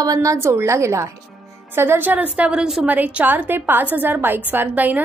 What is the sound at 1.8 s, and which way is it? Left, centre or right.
Speech, right.